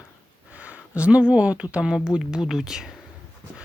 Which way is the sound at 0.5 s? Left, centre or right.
Right.